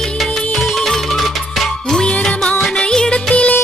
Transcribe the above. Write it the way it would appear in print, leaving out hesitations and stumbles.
உயரமான இடத்திலே.